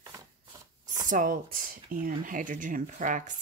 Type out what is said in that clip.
salt and hydrogen peroxide.